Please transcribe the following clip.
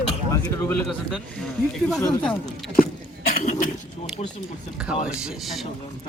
বাকিটা রুবেলের কাছে দেন, একটু পরিশ্রম করছেন, খাওয়া শেষ।